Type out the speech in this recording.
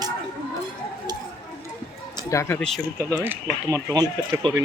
ঢাকা বিশ্ববিদ্যালয় বর্তমান ভ্রমণের ক্ষেত্রে পরিণত।